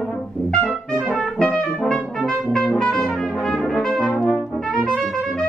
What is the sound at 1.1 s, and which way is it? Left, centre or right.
Brass instrument, centre.